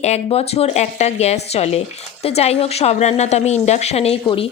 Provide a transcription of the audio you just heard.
এক বছর একটা গ্যাস চলে। তো যাই হোক, সব রান্না তো আমি ইন্ডাকশানেই করি।